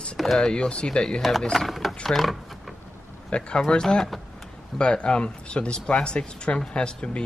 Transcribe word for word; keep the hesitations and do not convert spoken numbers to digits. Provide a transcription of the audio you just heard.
Uh, you'll see that you have this trim that covers that, but um, so this plastic trim has to be.